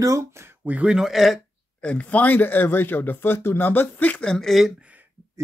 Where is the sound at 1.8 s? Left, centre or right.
Left.